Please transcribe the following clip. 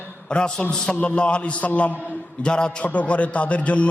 রাসূল সাল্লাল্লাহু আলাইহি সাল্লাম যারা ছোট করে তাদের জন্য।